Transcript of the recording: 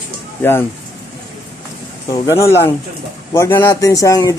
Yan. So, ganun lang. Huwag na natin siyang.